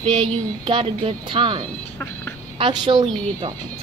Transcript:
You got a good time. Actually, you don't.